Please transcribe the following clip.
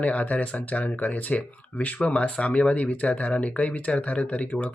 આધારે સંચાલન કરે છે. વિશ્વમાં સામ્યવાદી વિચારધારાને કઈ વિચારધારા તરીકે ઓળખ?